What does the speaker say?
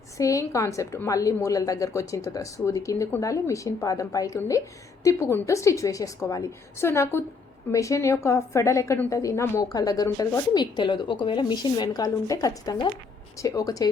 Same concept, మళ్ళీ మూలల దగ్గరకు వచ్చిన తర్వాత సూది కిందకు ఉండాలి, మిషన్ పాదం పైకి ఉండి తిప్పుకుంటూ స్టిచ్ వేసేసుకోవాలి. సో నాకు మిషన్ యొక్క ఫెడల్ ఎక్కడ ఉంటుంది? నా మోకాల దగ్గర ఉంటుంది కాబట్టి మీకు తెలియదు. ఒకవేళ మిషన్ వెనకాల ఉంటే ఖచ్చితంగా ఒక చేయి.